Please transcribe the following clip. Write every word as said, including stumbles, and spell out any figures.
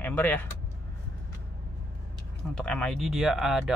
Ember ya. Untuk M I D dia ada.